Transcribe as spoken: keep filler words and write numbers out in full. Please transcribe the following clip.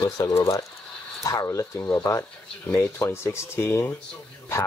Looks like a robot. Powerlifting robot. May twenty sixteen.